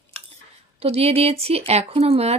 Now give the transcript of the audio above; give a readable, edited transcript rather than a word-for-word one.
তো দিয়ে দিয়েছি। এখন আমার